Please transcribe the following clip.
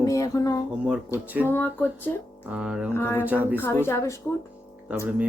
মেয়ে এখনো হোমওয়ার্ক করছে। হোমওয়ার্ক করছে। আর এখন খাবো চা বিস্কুট। চা বিস্কুট। তারপরে মেয়ে।